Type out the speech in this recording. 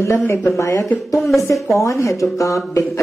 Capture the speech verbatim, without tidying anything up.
ने फरमाया कि तुम में से कौन है जो काब बिन।